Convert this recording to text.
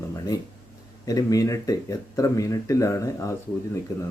മണി. ഇനി മിനിറ്റ്, എത്ര മിനിറ്റിലാണ് ആ സൂചി നിൽക്കുന്നത്?